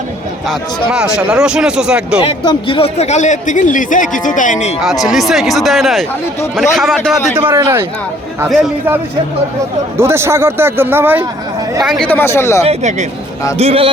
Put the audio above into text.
আচ্ছা, মাশাআল্লাহ, রসুনের চোষা একদম। একদম গৃহস্থ খালি এর থেকে লিসে কিছু দেয়নি। আচ্ছা, লিসে কিছু দেয় নাই, মানে খাবার দাবার দিতে পারে নাই। যে লিজাবে সে দুধের সাগর তো একদম না ভাই, টাঙ্কি তো মাশাআল্লাহ। এই দেখেন, দুই বেলা।